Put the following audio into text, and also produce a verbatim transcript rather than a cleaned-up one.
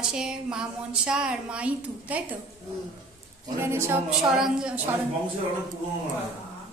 পাশে মা মনসা আর মা ইতু, তাই তো? এখানে সব সরঞ্জাম। বংশের অনেক পুরনো।